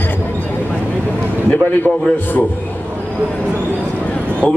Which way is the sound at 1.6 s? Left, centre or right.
Left.